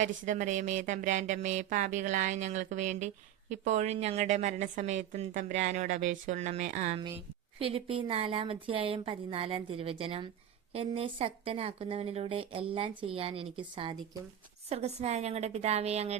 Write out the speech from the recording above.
പരിശുദ്ധ മറിയമേ തമ്പുരാന്റെ അമ്മേ, പാപികളായ ഞങ്ങൾക്ക് വേണ്ടി ഇപ്പോഴും ഞങ്ങളുടെ മരണസമയത്തും തമ്പുരാനോട് അപേക്ഷിക്കണമേ. ആമേൻ. ഫിലിപ്പി 4-ാം അധ്യായം 14-ാം തിരുവചനം. എന്നെ ശക്തനാക്കുന്നവനിലൂടെ എല്ലാം ചെയ്യാൻ എനിക്ക് സാധിക്കും. സ്വർഗ്ഗസ്ഥനായ ഞങ്ങളുടെ പിതാവേ, അങ്ങയുടെ